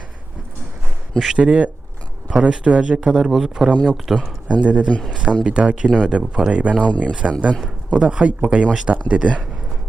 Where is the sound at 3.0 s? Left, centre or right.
Centre.